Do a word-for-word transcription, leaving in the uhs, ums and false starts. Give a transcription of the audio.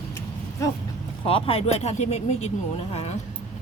ก็ขออภัยด้วยท่านที่ไม่ไม่กินหมูนะคะ